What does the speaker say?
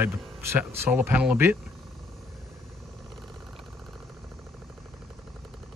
The solar panel a bit.